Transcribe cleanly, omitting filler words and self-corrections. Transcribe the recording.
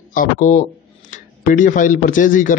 आपको PDF file purchase ही कर।